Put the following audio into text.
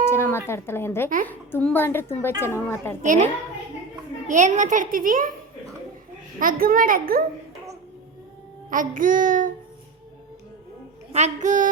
ಚೆನ್ನಾಗಿ ಮಾತಾಡ್ತಾಳೆ ಅಂದರೆ ತುಂಬ ಅಂದರೆ ತುಂಬ ಚೆನ್ನಾಗಿ ಮಾತಾಡ್ತಾಳೆ. ಏನು ಏನು ಮಾತಾಡ್ತಿದೀಯ? ಹಗ್ಗು ಮಾಡು, ಹಗ್ಗು ಹಗ್ಗು ಹಗ್ಗು.